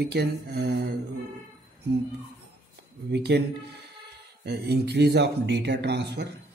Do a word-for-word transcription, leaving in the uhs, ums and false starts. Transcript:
We can uh, we can uh, increase of data transfer.